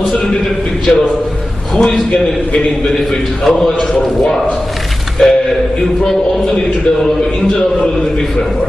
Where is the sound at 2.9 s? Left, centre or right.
Centre.